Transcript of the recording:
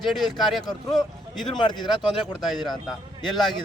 JDS ಕಾರ್ಯಕರ್ತರು ಇದ್ರ ಮಾಡ್ತಿದ್ದೀರಾ, ತೊಂದರೆ ಕೊಡ್ತಾ ಇದ್ದೀರಾ ಅಂತ ಎಲ್ಲಾಗಿದೆ.